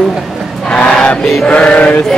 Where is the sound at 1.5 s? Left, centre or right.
Left.